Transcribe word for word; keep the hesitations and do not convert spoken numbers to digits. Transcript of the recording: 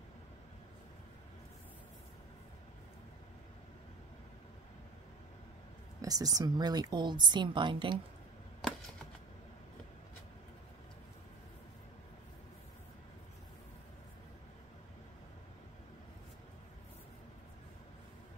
This is some really old seam binding.